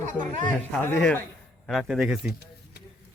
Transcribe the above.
সাজিয়ে রাখতে দেখেছি।